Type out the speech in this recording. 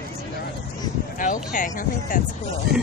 Okay, I think that's cool.